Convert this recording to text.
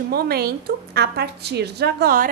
Momento, a partir de agora,